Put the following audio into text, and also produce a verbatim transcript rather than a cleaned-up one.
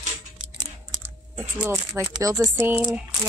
It's a little, like, builds a scene.